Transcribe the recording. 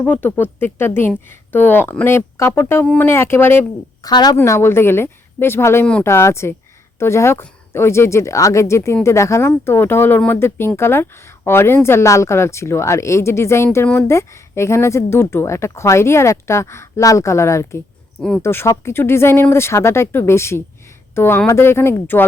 তো প্রত্যেকটা দিন। তো মানে কাপড়টা মানে একেবারে খারাপ না বলতে গেলে, বেশ ভালোই মোটা আছে। তো যাই হোক, ওই যে আগের যে তিনটে দেখালাম, তো ওটা হলো ওর মধ্যে pink colour, orange আর লাল কালার ছিল। আর এই যে ডিজাইনটার মধ্যে এখানে আছে দুটো, একটা খয়েরি আর একটা লাল কালার আর কি। তো সব কিছু ডিজাইনের মধ্যে সাদাটা একটু বেশি। তো আমাদের এখানে জল।